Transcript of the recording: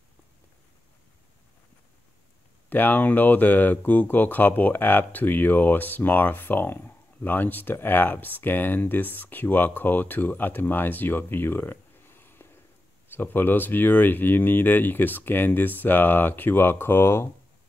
Download the Google Cardboard app to your smartphone. Launch the app. Scan this QR code to optimize your viewer. So for those viewers, if you need it, you can scan this QR code.